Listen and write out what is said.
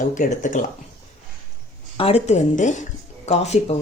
அளவுக்கு எடுத்துக்கலாம். அடுத்து வந்து காஃபி பவுடர்.